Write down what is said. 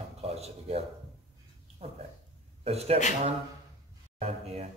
Come closer together. Okay, so step one down here.